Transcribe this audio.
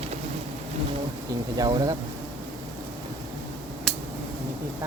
กิ่งเขย่านะครับ มีที่